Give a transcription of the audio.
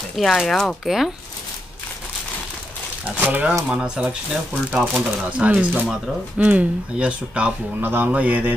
Yeah, okay. యాక్చువల్గా మన selection full top ఉంటుంది రా సారీస్ లో మాత్రం. హైయెస్ట్ టాప్ ఉన్న దానిలో ఏదైతే.